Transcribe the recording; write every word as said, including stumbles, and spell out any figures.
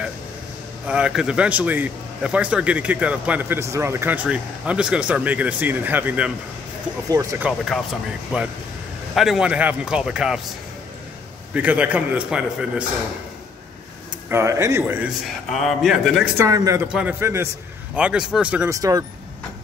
Because uh, eventually, if I start getting kicked out of Planet Fitnesses around the country, I'm just gonna start making a scene and having them forced to call the cops on me. But I didn't want to have them call the cops because I come to this Planet Fitness. So, uh, anyways, um, yeah, the next time at the Planet Fitness, August first, they're gonna start.